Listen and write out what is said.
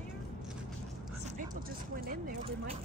Some people just went in there. We might.